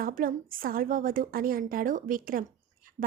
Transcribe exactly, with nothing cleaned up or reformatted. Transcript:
Problem solve అవ్వదు అని అంటాడు విక్రమ్.